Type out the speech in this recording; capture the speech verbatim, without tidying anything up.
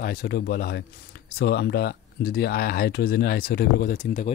Isotope বলা হয়। So আমরা যদি হাইড্রোজেনের আইসোটোপের কথা চিন্তা করি।